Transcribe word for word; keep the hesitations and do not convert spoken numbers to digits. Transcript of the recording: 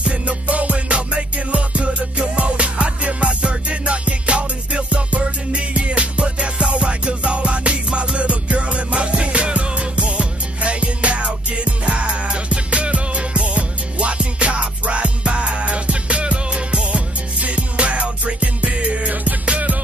In the throwing up, making love to the commode. I did my dirt, did not get caught, and still suffered in the end. But that's alright, cause all I need's my little girl and my pen. Hanging out, getting high. Just a good old boy. Watching cops riding by. Just a good old boy. Sitting round drinking beer. Just a good old